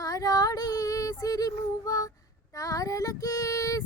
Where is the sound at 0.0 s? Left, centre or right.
Left.